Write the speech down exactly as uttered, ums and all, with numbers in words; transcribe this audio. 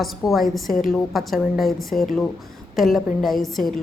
పసుపు ఐదు సేర్లు, పచ్చపిండి ఐదు సేర్లు, తెల్లపిండి ఐదు సేర్లు.